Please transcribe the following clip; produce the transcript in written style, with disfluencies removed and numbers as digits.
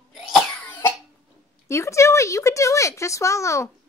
You could do it. You could do it. Just swallow.